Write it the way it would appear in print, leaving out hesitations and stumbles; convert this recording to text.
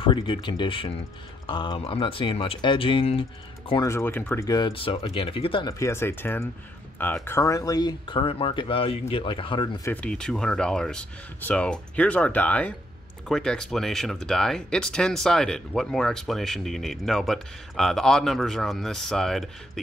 Pretty good condition. I'm not seeing much edging. Corners are looking pretty good. So again, if you get that in a PSA 10, current market value, you can get like $150, $200. So here's our die. Quick explanation of the die. It's 10-sided. What more explanation do you need? No, but the odd numbers are on this side. The